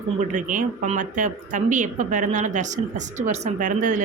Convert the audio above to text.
கும்பிட்ருக்கேன். இப்போ மற்ற தம்பி எப்போ பிறந்தாலும் தர்ஷன் ஃபஸ்ட்டு வருஷம் பிறந்ததுல.